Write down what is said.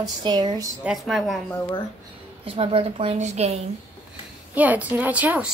Downstairs, that's my lawnmower. That's my brother playing his game. Yeah, it's a nice house.